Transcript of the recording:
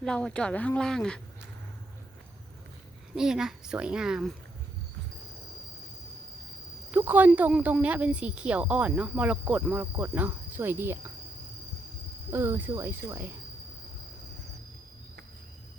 เราจอดไว้ข้างล่างอะ นี่นะ สวยงาม ทุกคนตรงเนี้ยเป็นสีเขียวอ่อนเนาะมรกตมรกตเนาะสวยดีอะ เออ สวยสวย